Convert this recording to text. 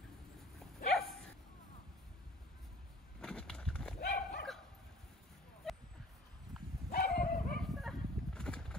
Yes!